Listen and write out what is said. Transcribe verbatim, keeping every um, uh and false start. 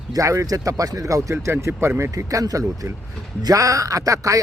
ज्यावेळी ते तपासणीत गावतील, त्यांची परमिट ही कॅन्सल होतील. ज्या आता काय.